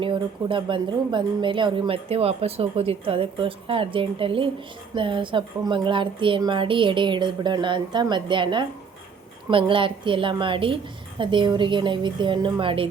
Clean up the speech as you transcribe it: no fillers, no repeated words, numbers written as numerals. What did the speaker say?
ಮನೆಯವರು ಕೂಡ ಬಂದರು. ಬಂದಮೇಲೆ ಅವ್ರಿಗೆ ಮತ್ತೆ ವಾಪಸ್ ಹೋಗೋದಿತ್ತು. ಅದಕ್ಕೋಸ್ಕರ ಅರ್ಜೆಂಟಲ್ಲಿ ಸ್ವಲ್ಪ ಮಂಗಳಾರತಿ ಮಾಡಿ ಎಡೆ ಹಿಡಿದು ಬಿಡೋಣ ಅಂತ ಮಧ್ಯಾಹ್ನ ಮಂಗಳಾರತಿ ಎಲ್ಲ ಮಾಡಿ ದೇವರಿಗೆ ನೈವೇದ್ಯವನ್ನು ಮಾಡಿದ್ವಿ.